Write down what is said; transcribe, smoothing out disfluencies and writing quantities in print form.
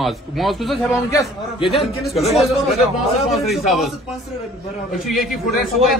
ماز کُس حظ ہٮ۪وان وٕنکیٚس ییٚتٮ۪ن؟ رۄپیَس 535 حِساب حظ۔ أسۍ چھِ ییٚتی food and supply.